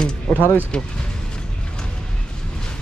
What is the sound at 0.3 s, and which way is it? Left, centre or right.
Speech, left.